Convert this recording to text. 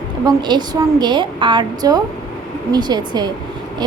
এবং এর সঙ্গে আর্য মিশেছে।